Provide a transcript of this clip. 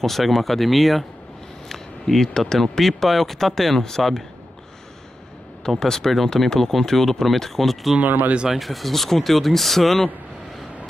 Consegue uma academia. E tá tendo pipa, é o que tá tendo, sabe? Então peço perdão também pelo conteúdo, prometo que quando tudo normalizar a gente vai fazer uns conteúdos insanos.